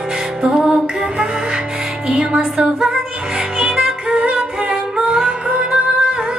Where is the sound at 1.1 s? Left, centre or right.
Right.